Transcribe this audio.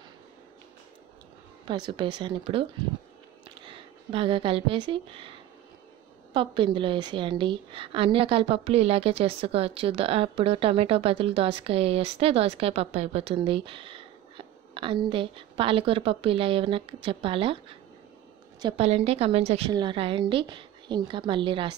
పసుపు వేసాను. ఇప్పుడు బాగా కలిపేసి పప్పు ఇందులో వేసేయండి. అన్ని రకాల పప్పులు ఇలాగే చేసుకోవచ్చు. అప్పుడు టమాటో బదులు దోసకాయ వేస్తే దోసకాయ పప్పు అయిపోతుంది. అంతే. పాలకూర పప్పు ఇలా ఏమైనా చెప్పాలంటే కమెంట్ సెక్షన్లో రాయండి. ఇంకా మళ్ళీ రాస్తాను.